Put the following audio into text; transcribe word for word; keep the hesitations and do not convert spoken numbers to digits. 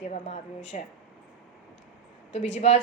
દેવામાં આવ્યો છે. તો બીજી બાજુ.